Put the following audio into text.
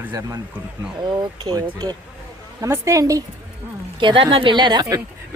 జన్మ అనుకుంటున్నాం. Okay okay, నమస్తే అండి. కేదార్నాథ్ వెళ్ళారా?